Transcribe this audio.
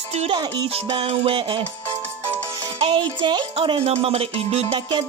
To the 一番上。 AJ 俺のままでいるだけ。